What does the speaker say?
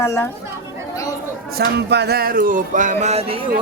సంపద రూపమది.